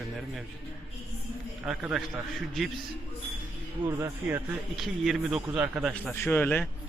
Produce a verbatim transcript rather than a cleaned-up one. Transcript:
Ürünleri mevcut. Arkadaşlar, şu cips burada fiyatı iki yirmi dokuz arkadaşlar. Şöyle.